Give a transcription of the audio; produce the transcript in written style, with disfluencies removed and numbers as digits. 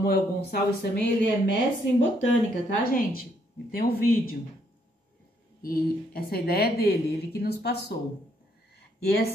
Gonçalves também, ele é mestre em botânica, tá, gente? Tem um vídeo. E essa ideia é dele, ele que nos passou. E